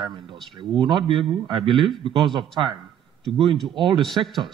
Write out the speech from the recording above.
Industry. We will not be able, I believe, because of time, to go into all the sectors.